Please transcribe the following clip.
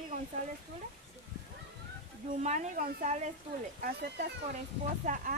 González Tule. Yumani González Tule, ¿aceptas por esposa a